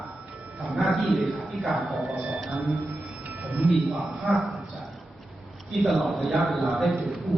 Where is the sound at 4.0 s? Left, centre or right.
Centre.